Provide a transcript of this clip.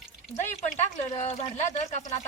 दही पण टाकलं भरला तर का, पण आता.